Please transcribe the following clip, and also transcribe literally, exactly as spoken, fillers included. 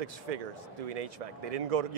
Six figures doing H V A C. They didn't go to